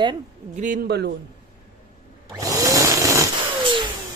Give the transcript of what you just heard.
Then green balloon.